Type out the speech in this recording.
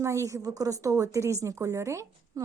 Можна їх використовувати різні кольори. Ну,